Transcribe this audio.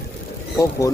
โคขุน